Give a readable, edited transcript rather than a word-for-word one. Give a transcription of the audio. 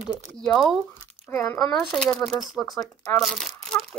Yo. Okay, I'm gonna show you guys what this looks like out of the package.